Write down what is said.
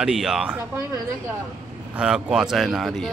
里啊？小光买那个。它要挂在哪里？